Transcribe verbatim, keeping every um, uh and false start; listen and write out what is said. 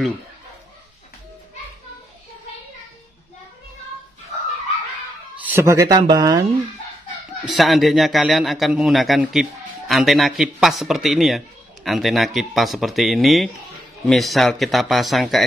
Sebagai tambahan, seandainya kalian akan menggunakan kip, antena kipas seperti ini ya, antena kipas seperti ini, misal kita pasang ke